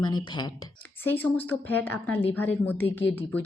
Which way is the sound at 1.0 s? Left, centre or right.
Centre.